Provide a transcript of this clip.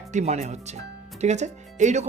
একটি মানে হচ্ছে, ঠিক আছে? এইরকম।